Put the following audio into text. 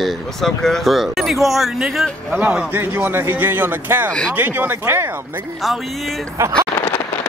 What's up, cuz? Bro. Nigga hard, nigga. Hello, he getting you on the cam. He getting you on the cam, nigga. Oh yeah.